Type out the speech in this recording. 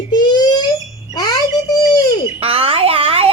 দিদি, এই দিদি, আয় আয়।